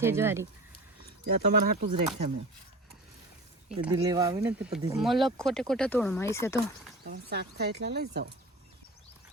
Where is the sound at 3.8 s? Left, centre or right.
Centre.